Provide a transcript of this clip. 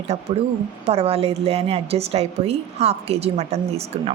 అప్పుడు పర్వాలేదులే అని అడ్జస్ట్ అయిపోయి half KG mutton తీసుకున్నాం.